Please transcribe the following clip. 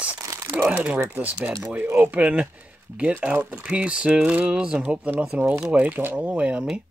Go ahead and rip this bad boy open. Get out the pieces and hope that nothing rolls away. Don't roll away on me.